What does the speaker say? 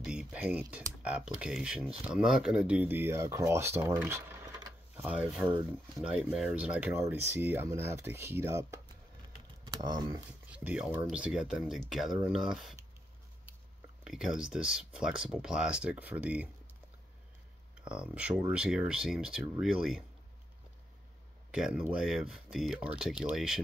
The paint applications. I'm not going to do the crossed arms. I've heard nightmares, and I can already see I'm going to have to heat up the arms to get them together enough, because this flexible plastic for the shoulders here seems to really get in the way of the articulation.